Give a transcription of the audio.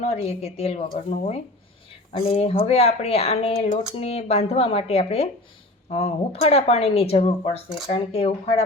ન રહીએ કે તેલ વગરનું હોય. અને હવે આપણે આને લોટને બાંધવા માટે આપણે હુંફાળા પાણીની જરૂર પડશે, કારણ કે હુંફાળા.